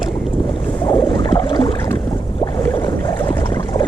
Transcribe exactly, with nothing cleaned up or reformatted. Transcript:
(no speech)